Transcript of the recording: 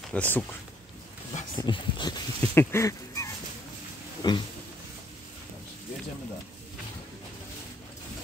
Suk. Jedziemy dalej.